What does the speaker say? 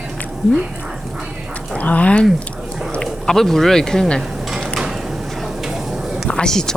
아, 밥을 불러일으키네. 아시죠?